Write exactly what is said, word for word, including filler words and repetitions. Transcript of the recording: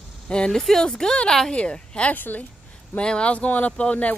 And it feels good out here, actually. Man, when I was going up on that